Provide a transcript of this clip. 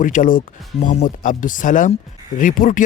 পরিচালক মোহাম্মদ আব্দুস সালাম, রিপোর্টিয়ার।